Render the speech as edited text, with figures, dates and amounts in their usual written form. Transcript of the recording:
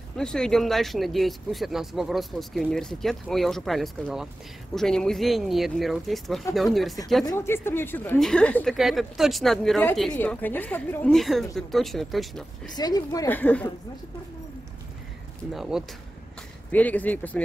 Ну все, идем дальше. Надеюсь, пустят нас во Вроцлавский университет. Ой, я уже правильно сказала. Уже не музей, не адмиралтейство, а университет. Адмиралтейство мне очень нравится. Такая это точно адмиралтейство. Конечно, адмиралтейство. Нет, точно, точно. Все они в морях попадают, значит, нормально. Да, вот. Велик, просто.